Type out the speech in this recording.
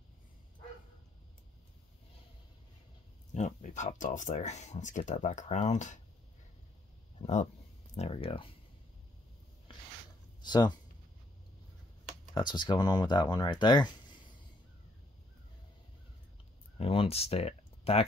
Yep, we popped off there. Let's get that back around and up. There we go. So that's what's going on with that one right there. We want to stay back.